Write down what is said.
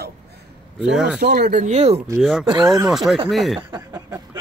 It's almost taller than you. Yeah, almost like me.